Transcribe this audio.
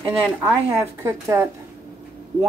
And then I have cooked up